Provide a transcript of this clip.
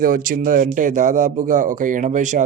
వచ్చిందో అంటే దాదాపుగా ఒక 80%